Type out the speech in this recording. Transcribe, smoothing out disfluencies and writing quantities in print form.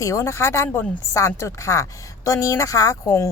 สิวนะคะ ด้านบน 3 จุดค่ะ ตัวนี้นะคะคง